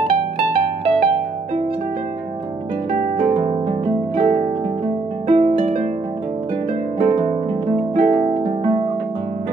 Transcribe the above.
(no speech)